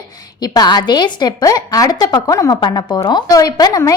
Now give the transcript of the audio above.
இப்போ அதே ஸ்டெப்பு அடுத்த பக்கம் நம்ம பண்ண போகிறோம். ஸோ இப்போ நம்ம